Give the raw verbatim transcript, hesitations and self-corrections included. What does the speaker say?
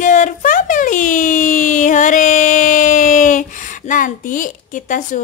Family. Hore. Nanti kita suruh.